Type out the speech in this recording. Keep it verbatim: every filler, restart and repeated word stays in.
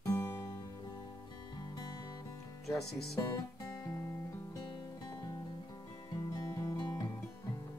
Jesse song.